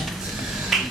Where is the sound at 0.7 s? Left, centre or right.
Centre.